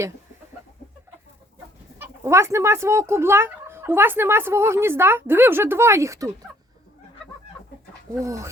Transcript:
У вас нема свого кубла? У вас нема свого гнізда? Диви, вже два їх тут. Ох,